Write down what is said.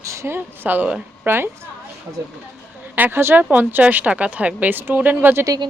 হচ্ছে সালোয়ার। প্রাইস 1050 টাকা থাকবে। স্টুডেন্ট বাজেটে।